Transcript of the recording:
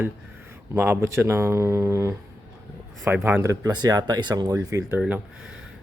Umaabot siya ng 500 plus yata isang oil filter lang.